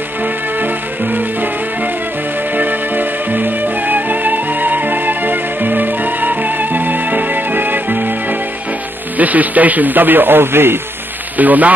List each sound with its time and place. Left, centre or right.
0.6 s music: right
2.5 s music: right
9.2 s speech: right
11.3 s speech: right